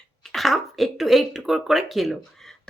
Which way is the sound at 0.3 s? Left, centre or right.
Centre.